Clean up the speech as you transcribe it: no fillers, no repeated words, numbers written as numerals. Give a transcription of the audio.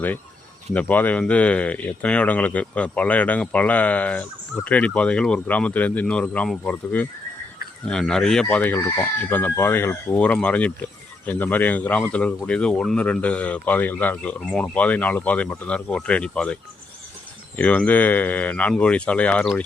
இந்த பாதை வந்து எத்தனையோ இடங்களுக்கு இப்போ பல ஒற்றையடி பாதைகள் ஒரு கிராமத்துலேருந்து இன்னொரு கிராமம் போகிறதுக்கு நிறைய பாதைகள் இருக்கும். இப்போ அந்த பாதைகள் பூரா மறைஞ்சிவிட்டு இந்த மாதிரி எங்கள் கிராமத்தில் இருக்கக்கூடியது 1-2 பாதைகள் தான் இருக்குது. ஒரு 3 பாதை 4 பாதை மட்டும்தான் இருக்குது ஒற்றையடி பாதை. இது வந்து 4 வழி சாலை 6 வழி.